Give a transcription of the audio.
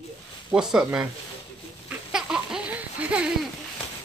What's up, man?